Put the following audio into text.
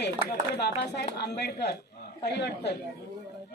Doctor Babasaheb Ambedkar परिवर्तन.